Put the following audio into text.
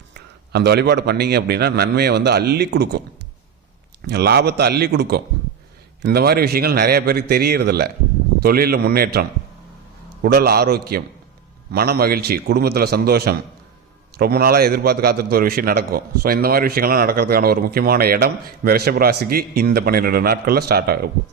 அந்த வழிபாடு பண்ணீங்க அப்படின்னா நன்மையை வந்து அள்ளி கொடுக்கும், லாபத்தை அள்ளி கொடுக்கும். இந்த மாதிரி விஷயங்கள் நிறையா பேருக்கு தெரியறதில்ல. தொழிலில் முன்னேற்றம், உடல் ஆரோக்கியம், மன மகிழ்ச்சி, குடும்பத்தில் சந்தோஷம், ரொம்ப நாளாக எதிர்பார்த்து காத்திருந்த ஒரு விஷயம் நடக்கும். ஸோ இந்த மாதிரி விஷயங்கள்லாம் நடக்கிறதுக்கான ஒரு முக்கியமான இடம் இந்த ரிஷபராசிக்கு இந்த 12 நாட்களில் ஸ்டார்ட் ஆகும்.